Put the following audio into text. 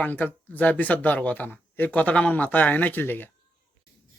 Uncle যা বিচার দেওয়ার কথা না, এই কথাটা আমার মাথায় আয় না কি লেগে।